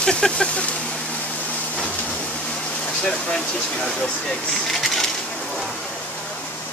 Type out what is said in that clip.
Actually, I had a friend teach me how to grill steaks.